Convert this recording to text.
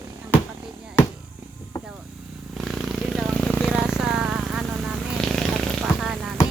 Ang kapatid niya ay daw, yun daw ang titira sa ano namin, sa upahan namin.